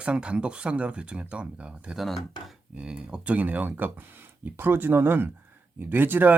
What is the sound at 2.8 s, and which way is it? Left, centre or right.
Speech, right.